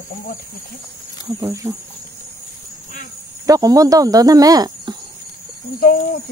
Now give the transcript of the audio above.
Đó cũng muốn đâu đó nè mẹ.